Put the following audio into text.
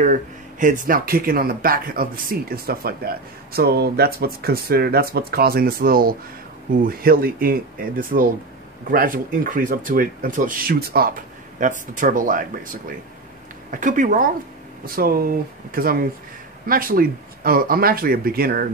Head's now kicking on the back of the seat and stuff like that. So that's what's considered. That's what's causing this little hilly, this little gradual increase up to it until it shoots up. That's the Turbolag, basically. I could be wrong, so because I'm actually a beginner.